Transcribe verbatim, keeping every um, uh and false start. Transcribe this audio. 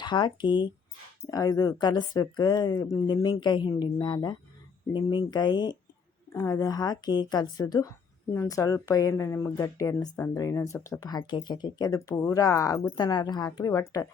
ಹಾಕಿ ಇದು ಕಲಸ್ಬೇಕು. ನಿಂಬೆಕಾಯಿ ಹಿಂಡಿನ ಮ್ಯಾಲೆ ನಿಂಬೆಕಾಯಿ ಅದು ಹಾಕಿ ಕಲಸೋದು. ಇನ್ನೊಂದು ಸ್ವಲ್ಪ ಏನಾರ ನಿಮಗೆ ಗಟ್ಟಿ ಅನ್ನಿಸ್ತಂದ್ರೆ ಇನ್ನೊಂದು ಸ್ವಲ್ಪ ಸ್ವಲ್ಪ ಹಾಕಿ ಹಾಕಿ ಹಾಕಿ ಹಾಕಿ ಅದು ಪೂರಾ ಆಗುತನ ಹಾಕಿರಿ ಒಟ್ಟು.